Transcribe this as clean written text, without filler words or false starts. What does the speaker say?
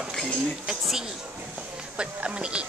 Let's see what I'm gonna eat.